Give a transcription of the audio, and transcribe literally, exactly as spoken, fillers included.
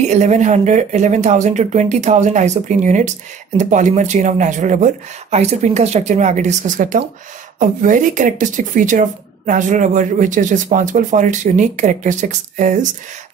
Eleven hundred, eleven thousand to twenty thousand isoprene units in the polymer chain of natural rubber. Isoprene का structure मैं आगे discuss करता हूँ। A very characteristic feature of natural rubber which is responsible for its unique characteristics is